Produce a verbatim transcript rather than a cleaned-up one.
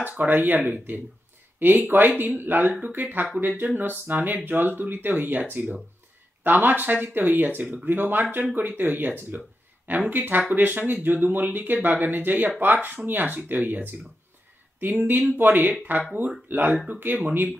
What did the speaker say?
করাইয়া লইতেন। এই কয়দিন লালটুকে ঠাকুরের জন্য স্নানের জল তুলিতে হইয়াছিল, তামাক সাজিতে হইয়াছিল, গৃহমার্জন করিতে হইয়াছিল, এমনকি ঠাকুরের সঙ্গে যদু মল্লিকের বাগানে যাইয়া পাঠ শুনিয়া আসিতে হইয়াছিল। তিন দিন পরে ঠাকুর লালটুকে মণি।